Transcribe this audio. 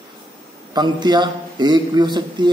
पंक्तियां एक भी हो सकती है।